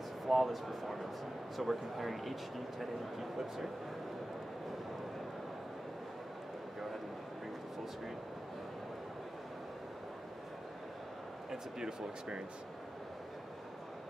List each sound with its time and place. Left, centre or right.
0.3 s speech: centre
11.5 s speech: right